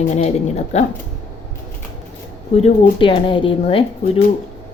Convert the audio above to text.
ഇങ്ങനെ അരിഞ്ഞെടുക്കാം. കുരു കൂട്ടിയാണ് അരിയുന്നത്. കുരു.